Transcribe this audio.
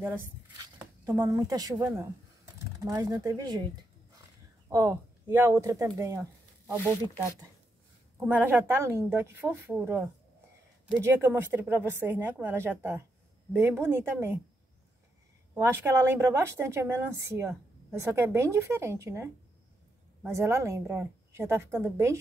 Delas tomando muita chuva, não. Mas não teve jeito. Ó, e a outra também, ó. A Bivittata. Como ela já tá linda, ó, que fofura, ó. Do dia que eu mostrei pra vocês, né? Como ela já tá. Bem bonita mesmo. Eu acho que ela lembra bastante a melancia, ó. Mas só que é bem diferente, né? Mas ela lembra, ó. Já tá ficando bem